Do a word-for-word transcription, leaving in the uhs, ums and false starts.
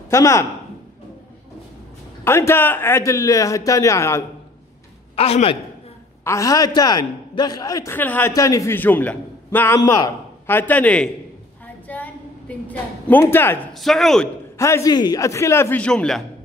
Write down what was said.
تمام. أنت عد الثاني أحمد. هاتان، دخل ادخل هاتان في جملة مع عمار. هاتان إيه؟ هاتان بنتان. ممتاز. سعود، هذه أدخلها في جملة.